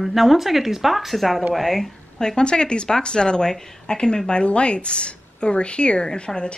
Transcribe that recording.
Now, once I get these boxes out of the way, I can move my lights over here in front of the